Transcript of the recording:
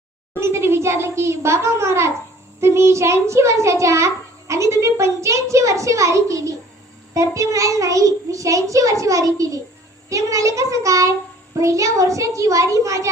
कोणीतरी विचारलं की बाबा महाराज, तुम्ही 86 वर्षाचे आहात आणि तुम्ही 85 वर्षे वारी केली. तर ते म्हणाले, नाही, मी 86 वर्षे वारी केली. ते म्हणाले, कसं काय? पहिल्या वर्षाची वारी माझ्या.